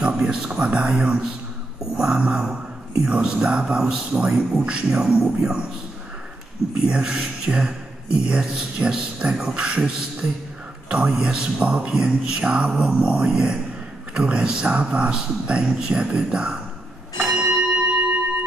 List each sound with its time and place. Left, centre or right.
0.0 s speech: centre
6.9 s speech: centre
17.2 s bell: centre